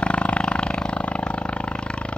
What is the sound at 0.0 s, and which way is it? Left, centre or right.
Roar, left.